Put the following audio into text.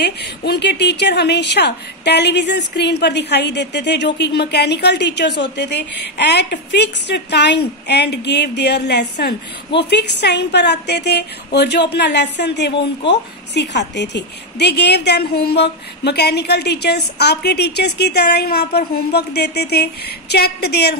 उनके टीचर हमेशा television screen पर दिखाई देते थे, जो कि मैकेनिकल टीचर्स होते थे। At fixed time and gave their lesson. वो फिक्स टाइम पर आते थे और जो अपना लेसन थे वो उनको सिखाते थे। They gave them homework. Mechanical teachers आपके टीचर्स की तरह ही वहां पर होमवर्क देते थे। Checked their